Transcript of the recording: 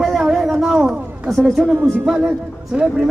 De haber ganado las elecciones municipales, será el primer.